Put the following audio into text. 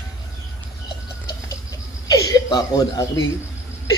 Pakon akli.